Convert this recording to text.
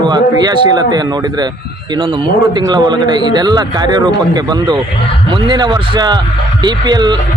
ಕ್ರಿಯಾಶೀಲತೆಯನ್ನು ನೋಡಿದರೆ ಇನ್ನೊಂದು 3 ತಿಂಗಳ ಒಳಗಡೆ ಇದೆಲ್ಲ ಕಾರ್ಯರೂಪಕ್ಕೆ ಬಂದು ಮುಂದಿನ ವರ್ಷ DPL.